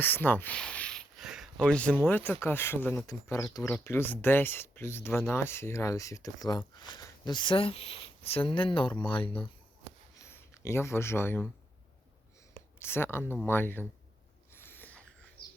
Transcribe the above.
Весна. А ось зимою така шалена температура, плюс 10, плюс 12 градусів тепла. Ну це ненормально. Я вважаю. Це аномально.